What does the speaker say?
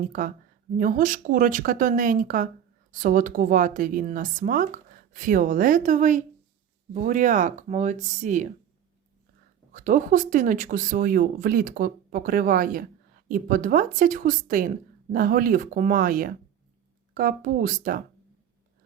В нього шкурочка тоненька, солодкуватий він на смак, фіолетовий буряк. Молодці. Хто хустиночку свою влітку покриває і по 20 хустин на голівку має? Капуста.